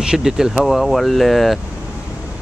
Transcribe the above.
شدة الهواء.